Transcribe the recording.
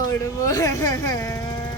করবো।